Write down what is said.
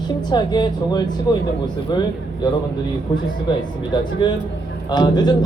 힘차게 종을 치고 있는 모습을 여러분들이 보실 수가 있습니다. 지금 늦은